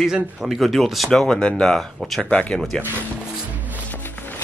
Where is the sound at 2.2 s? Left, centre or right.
Left.